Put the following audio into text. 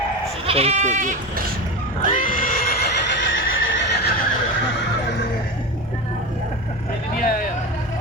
Thank you.